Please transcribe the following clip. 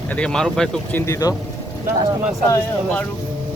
এদিকে মারুফ ভাই খুব চিন্তিত।